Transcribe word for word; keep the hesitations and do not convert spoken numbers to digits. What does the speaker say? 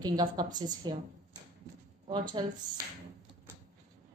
King of Cups is here. What else?